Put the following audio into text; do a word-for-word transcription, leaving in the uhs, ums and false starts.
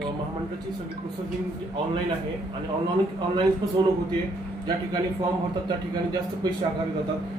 महामंडळाची सगळी processing online आहे आणि ऑनलाईन ऑनलाईन फसवणूक होते. ज्या ठिकाणी फॉर्म भरतात त्या ठिकाणी जास्त पैसे आकारले जातात.